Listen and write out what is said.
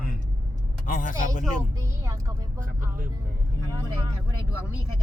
เอาหาครับเพิ่นลืม โชคดีอหย่างก็ไปเบิ่งเอาเด้อเป็น คันผู้ใด แนวทาง คันผู้ใดดวงมีเขา